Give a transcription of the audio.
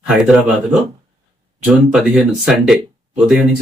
హైదరాబాద్లో June 15 Sunday ఉదయం నుంచి.